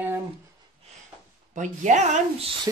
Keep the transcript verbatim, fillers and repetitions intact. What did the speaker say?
Um, but yeah, I'm